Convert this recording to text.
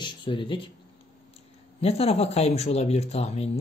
Söyledik. Ne tarafa kaymış olabilir tahmininiz?